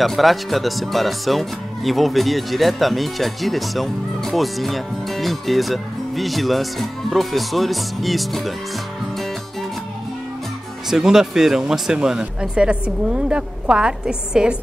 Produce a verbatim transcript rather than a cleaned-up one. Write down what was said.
A prática da separação envolveria diretamente a direção, cozinha, limpeza, vigilância, professores e estudantes. Segunda-feira, uma semana. Antes era segunda, quarta e sexta.